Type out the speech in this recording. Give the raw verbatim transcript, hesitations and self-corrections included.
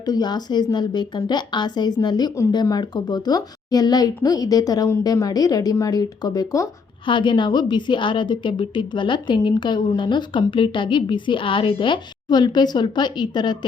ಯಾವ ಸೈಜ್ನಲ್ಲಿ ಬೇಕಂದರೆ ಆ ಸೈಜ್ನಲ್ಲಿ ಉಂಡೆ ಮಾಡ್ಕೋಬೋದು. ಎಲ್ಲ ಹಿಟ್ಟನ್ನು ಇದೇ ಥರ ಉಂಡೆ ಮಾಡಿ ರೆಡಿ ಮಾಡಿ ಇಟ್ಕೋಬೇಕು. ಹಾಗೆ ನಾವು ಬಿಸಿ ಆರೋದಕ್ಕೆ ಬಿಟ್ಟಿದ್ವಲ್ಲ ತೆಂಗಿನಕಾಯಿ ಹೂರ್ಣನೂ ಕಂಪ್ಲೀಟಾಗಿ ಬಿಸಿ ಆರಿದೆ. ಸ್ವಲ್ಪ ಸ್ವಲ್ಪ ಈ ಥರ.